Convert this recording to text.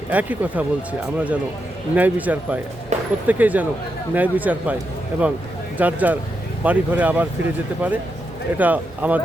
একই কথা বলছি, আমরা যেন ন্যায় বিচার পাই, প্রত্যেকেই যেন ন্যায় বিচার পায় এবং যার যার বাড়ি ঘরে আবার ফিরে যেতে পারে, এটা আমাদের।